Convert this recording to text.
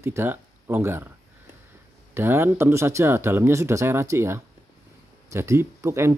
Tidak longgar. Dan tentu saja dalamnya sudah saya racik ya. Jadi plug and